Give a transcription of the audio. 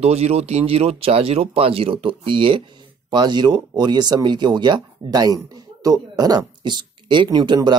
2 0 3 0 4 0 5 0, तो ये 5 0 और ये सब मिलके हो गया डाइन। तो है ना, इस 1 न्यूटन बराबर।